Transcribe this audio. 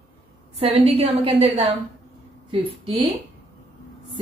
70ക്ക് നമുക്ക് എന്തെഴുതാം? 50.